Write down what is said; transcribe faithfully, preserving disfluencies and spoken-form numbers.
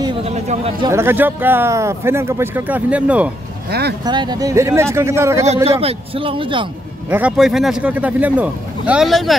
Ra ka job ka final ka poi ka film no. Ha? Dia dia cikal kata ra ka job lejong. Selong lejong. Ra ka poi final cikal kata film no. Lai.